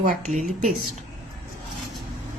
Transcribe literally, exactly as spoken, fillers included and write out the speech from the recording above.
वाटलेली पेस्ट.